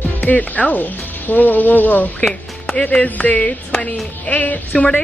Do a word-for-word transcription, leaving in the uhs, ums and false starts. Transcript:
It, oh, whoa, whoa, whoa, whoa. Okay, it is day twenty-eight. Two more days.